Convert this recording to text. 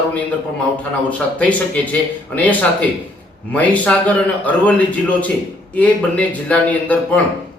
અંદર પણ માવઠાના વરસાદ થઈ શકે છે. અને એ સાથે મહીસાગર અને અરવલ્લી જિલ્લો છે, એ બંને જિલ્લાની અંદર પણ.